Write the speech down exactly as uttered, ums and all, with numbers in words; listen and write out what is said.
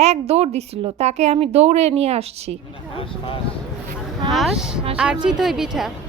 এক দৌড় দিছিল, তাকে আমি দৌড়ে নিয়ে আসছি। হাঁস আর চিতই পিঠা।